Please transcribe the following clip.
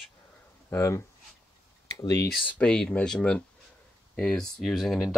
The speed measurement is using an